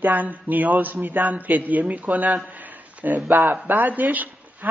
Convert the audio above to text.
نیاز می‌دن، فدیه می‌کنن و بعدش.